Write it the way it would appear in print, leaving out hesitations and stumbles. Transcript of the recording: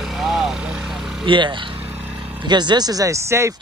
Yeah, because this is a safe.